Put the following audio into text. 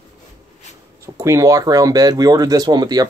So queen walk around bed. We ordered this one with the